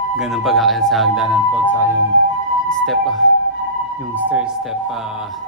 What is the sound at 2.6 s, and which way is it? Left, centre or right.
Music, centre.